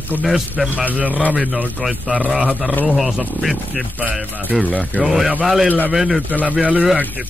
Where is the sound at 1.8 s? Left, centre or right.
Centre.